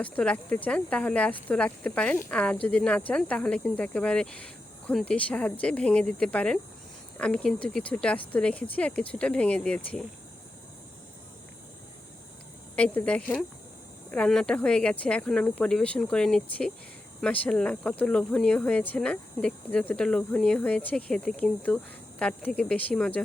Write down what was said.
আস্ত রাখতে চান তাহলে আস্ত রাখতে পারেন, আর যদি না চান তাহলে কিন্তু একেবারে খুন্তির সাহায্যে ভেঙে দিতে পারেন। আমি কিন্তু কিছুটা আস্ত রেখেছি আর কিছুটা ভেঙে দিয়েছি। এই তো দেখেন রান্নাটা হয়ে গেছে, এখন আমি পরিবেশন করে নিচ্ছি। মাশাআল্লাহ কত লোভনীয় হয়েছে না? দেখতে যতটা লোভনীয় হয়েছে খেতে কিন্তু তার থেকে বেশি মজা।